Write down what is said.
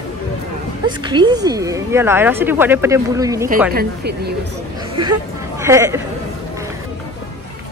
That's crazy. Yalah, I rasa dia buat daripada bulu unicorn. Can fit you. Head.